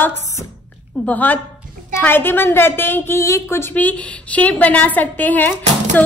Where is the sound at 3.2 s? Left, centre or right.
Left.